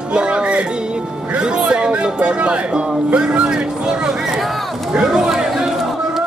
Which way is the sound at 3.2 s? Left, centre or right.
Centre.